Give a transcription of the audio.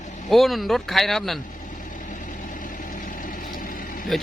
โอ้นั่นรถใครนะครับนั่น